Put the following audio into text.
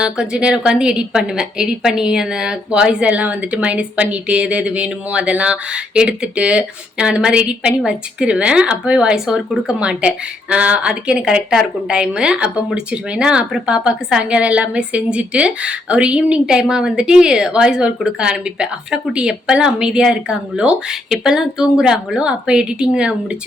கொஞ்ச நேரம் உட்காந்து எடிட் பண்ணுவேன். எடிட் பண்ணி அந்த வாய்ஸ் எல்லாம் வந்துட்டு மைனஸ் பண்ணிவிட்டு எது எது வேணுமோ அதெல்லாம் எடுத்துட்டு நான் அந்த மாதிரி எடிட் பண்ணி வச்சுக்கிருவேன். அப்போவே வாய்ஸ் ஓவர் கொடுக்க மாட்டேன். அதுக்கே எனக்கு கரெக்டாக இருக்கும் டைமு. அப்போ முடிச்சிருவேன்னா அப்புறம் பாப்பாவுக்கு சாயங்காலம் எல்லாமே செஞ்சுட்டு ஒரு ஈவினிங் டைமாக வந்துட்டு வாய்ஸ் ஓவர் கொடுக்க ஆரம்பிப்பேன். அஃப்ரா குட்டி எப்போல்லாம் அமைதியாக இருக்காங்களோ, எப்போல்லாம் தூங்குறாங்களோ அப்போ எடிட்டிங்கை முடிச்சு.